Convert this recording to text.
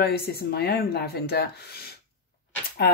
Roses and my own lavender.